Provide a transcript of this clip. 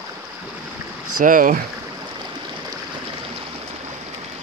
So.